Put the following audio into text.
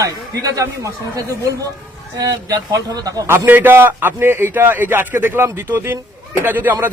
ঠিক আছে, আমি মাস্টারমশাইকে বলবো, যার ফল্ট হবে তাকে। আপনি এইটা এই যে আজকে দেখলাম দ্বিতীয় দিন, এটা যদি আমরা।